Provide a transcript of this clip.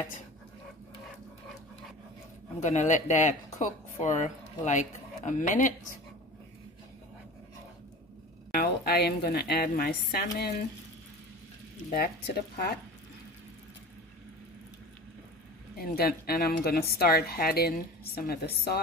I'm gonna let that cook for like a minute. Now I am gonna add my salmon back to the pot, and I'm gonna start adding some of the sauce.